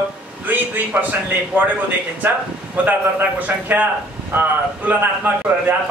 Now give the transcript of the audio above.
2-2%ले बढेको देखिन्छ। मुद्दा दर्ताको सङ्ख्या तुलनात्मक।